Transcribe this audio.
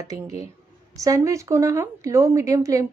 देंगे। सैंडविच को ना हम लो मीडियम फ्लेम।